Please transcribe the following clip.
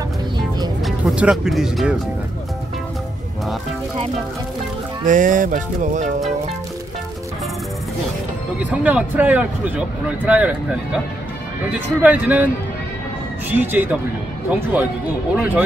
도트락 빌리지래요, 여기가. 와. 잘 먹겠습니다. 네, 맛있게 먹어요. 여기 성명은 trial 크루죠. 오늘 trial 행사니까. 이제 출발지는 GJW 경주월드고 오늘 저희.